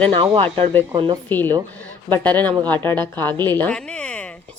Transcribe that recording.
ನಾವು ಆಟ ಆಡಬೇಕು ಅನ್ನೋ ಫೀಲು, ಬಟ್ ಆದರೆ ನಮಗೆ ಆಟ ಆಡೋಕ್ಕಾಗಲಿಲ್ಲ.